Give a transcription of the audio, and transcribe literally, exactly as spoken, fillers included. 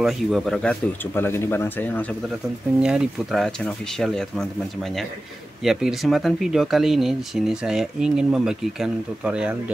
Warahmatullahi wabarakatuh. Jumpa lagi nih bareng saya Nasa Putra, tentunya di Putra Channel Official ya teman-teman semuanya. Ya, pada kesempatan video kali ini di sini saya ingin membagikan tutorial.